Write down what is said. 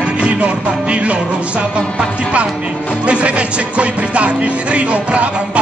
I Normanni loro usavan pattipanni, mentre invece coi Britanni ridopravan.